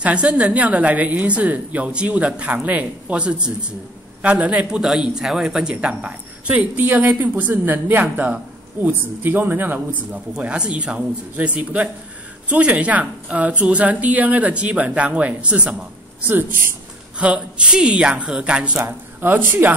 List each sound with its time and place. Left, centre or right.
0.0 s a man's voice: centre
10.3 s a man's voice: centre
16.3 s speech: right
17.2 s a man's voice: centre
18.9 s speech: right